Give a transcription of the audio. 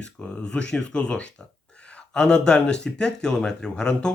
з учнівського зошита. А на дальності 5 км гарантовано.